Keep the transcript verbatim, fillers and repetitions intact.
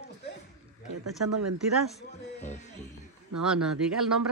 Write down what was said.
¿Que está echando mentiras? Oh, sí. No, no, diga el nombre.